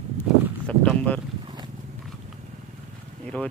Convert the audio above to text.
September.